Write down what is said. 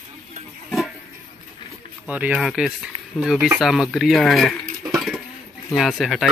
और यहाँ के जो भी सामग्रियाँ हैं यहाँ से हटाई।